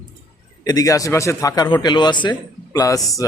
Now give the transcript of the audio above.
এদিকে আশেপাশে থাকার হোটেলও আছে, প্লাস।